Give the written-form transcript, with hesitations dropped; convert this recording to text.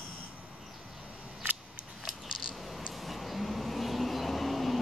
(no speech)